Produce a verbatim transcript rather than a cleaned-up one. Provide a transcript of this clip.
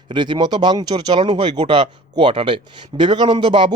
রীতিমতো ভাঙচুর চালানো হয় গোটা কোয়ার্টারে। বিবেকানন্দ বাবু।